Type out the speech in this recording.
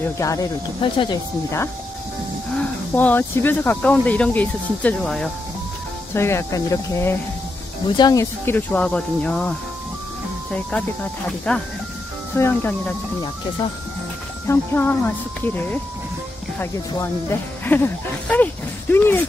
여기 아래로 이렇게 펼쳐져 있습니다. 와, 집에서 가까운데 이런 게 있어 진짜 좋아요. 저희가 약간 이렇게 무장의 숲길을 좋아하거든요. 저희 까비가 다리가 소형견이라 조금 약해서 평평한 숲길을 가길 좋아하는데 까비! 눈이 왜